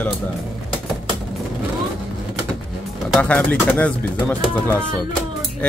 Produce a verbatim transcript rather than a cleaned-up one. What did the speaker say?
אותה. אתה חייב להיכנס בי, זה מה שאתה צריך לעשות.